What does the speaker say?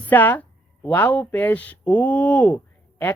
সা ওয়াও পেশ উ, এক।